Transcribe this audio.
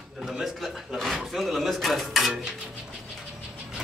De la mezcla, la proporción de la mezcla.